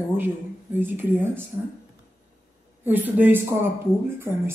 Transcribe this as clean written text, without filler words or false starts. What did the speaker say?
Hoje, desde criança, né? Eu estudei em escola pública no